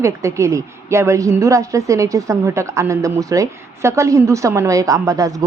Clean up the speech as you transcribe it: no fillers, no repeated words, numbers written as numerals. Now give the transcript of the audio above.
व्यक्त केले. यावेळी हिंदू राष्ट्र सेनेचे संघटक आनंद मुसळे, सकल हिंदू समन्वयक अंबादास.